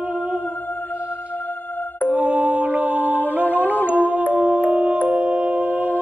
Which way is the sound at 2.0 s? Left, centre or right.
Right.